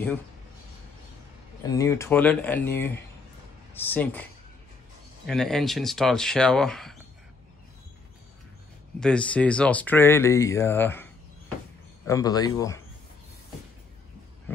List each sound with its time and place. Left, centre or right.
1.6 s speech: centre
9.0 s speech: centre
12.1 s speech: centre